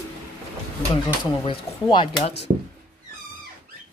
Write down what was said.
I'm gonna go somewhere where it's quiet.